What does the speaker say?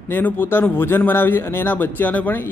ને એનું પોતાનું ભોજન બનાવે છે અને એના બચ્ચાને પણ.